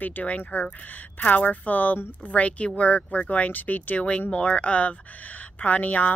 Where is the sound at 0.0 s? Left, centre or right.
Left.